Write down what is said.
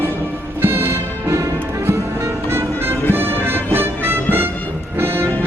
(no speech)